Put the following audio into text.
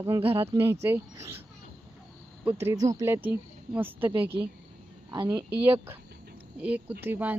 अजून घरात न्यायचंय. कुत्री झोपल्या ती मस्तपैकी आणि एक एक कुत्री बांध.